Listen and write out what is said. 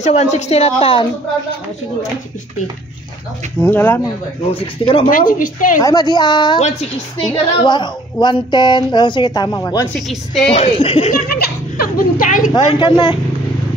Sa 160 na tan. Oh, sige, 160. Alam mo. 160 ka na, mau. 160. Ay, madi ah. 160 ka lang. 110. Oh, sige, tama. 160. 160. Buntay. Ay, ka na.